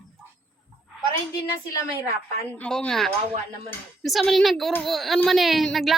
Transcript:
Para hindi na sila mahirapan. Oo nga. Kawawa naman. Unsa man ni ano man eh, nagla.